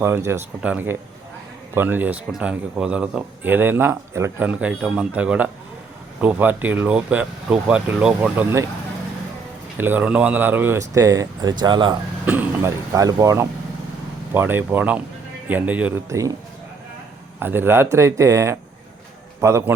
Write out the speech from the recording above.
చేసుకోవటానికి, పనులు చేసుకోవటానికి కుదరదు. ఏదైనా ఎలక్ట్రానిక్ ఐటమ్ అంతా కూడా 240 లోపే, 240 లోపు ఉంటుంది. ఇలాగ 260 వస్తే అది చాలా మరి కాలిపోవడం, పాడైపోవడం ఇవన్నీ జరుగుతాయి. అది రాత్రి అయితే 11.